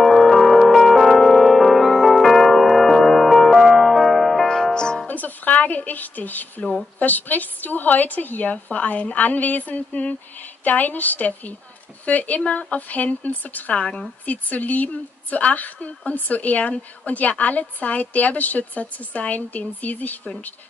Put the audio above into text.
Und so frage ich dich, Flo, versprichst du heute hier vor allen Anwesenden, deine Steffi für immer auf Händen zu tragen, sie zu lieben, zu achten und zu ehren und ihr alle Zeit der Beschützer zu sein, den sie sich wünscht?